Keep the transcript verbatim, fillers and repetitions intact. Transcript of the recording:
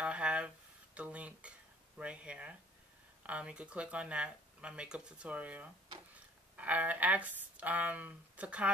I'll have the link right here. Um, you could click on that, my makeup tutorial. I asked um, to comment.